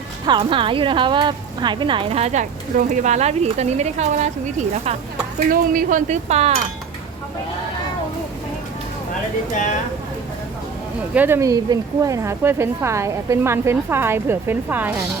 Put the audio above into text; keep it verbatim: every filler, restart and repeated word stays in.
ถามหาอยู่นะคะว่าหายไปไหนนะคะ จากโรงพยาบาลราชวิถีตอนนี้ไม่ได้เข้าราชวิถีแล้วค่ะ คุณลุงมีคนซื้อปลา มาแล้วดิจ้า นี่ก็จะมีเป็นกล้วยนะคะ กล้วยเฟรนช์ฟรายเอ่อเป็นมันเฟรนช์ฟรายเผือกเฟรนช์ฟรายค่ะเนี่ย